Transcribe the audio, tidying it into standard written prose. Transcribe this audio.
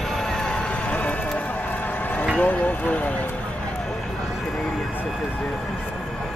A rollover Canadian citizen.